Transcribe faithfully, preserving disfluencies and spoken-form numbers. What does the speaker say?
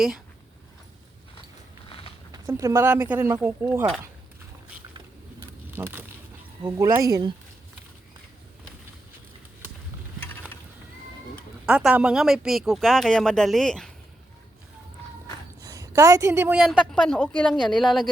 Siyempre, marami ka rin makukuha. Gugulayin. Ah, tama nga, may piko ka, kaya madali. Kahit hindi mo yan takpan, okay lang yan. Ilalagay.